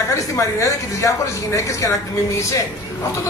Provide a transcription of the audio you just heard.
Κάνεις τη Μαρινέλα και τις διάφορες γυναίκες και να μιμείσαι. Αυτό το